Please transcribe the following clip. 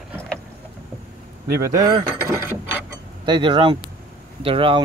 Leave it there. Take the round.